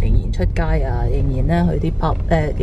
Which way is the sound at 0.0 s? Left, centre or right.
Centre.